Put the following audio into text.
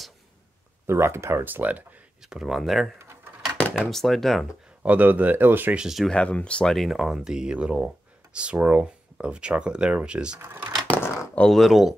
The rocket-powered sled. You just put him on there, have him slide down. Although the illustrations do have him sliding on the little swirl of chocolate there, which is a little